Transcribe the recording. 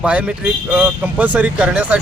Biometric compulsory करण्यासाठी.